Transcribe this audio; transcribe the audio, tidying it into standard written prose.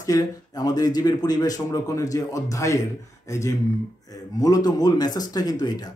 আজকে আমাদের এই জীবের পরিবেশ সংরক্ষণের যে অধ্যায়ের এই যে মূলত মূল মেসেজটা কিন্তু এটা।